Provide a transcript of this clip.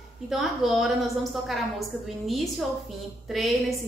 Então agora nós vamos tocar a música do início ao fim, treina esse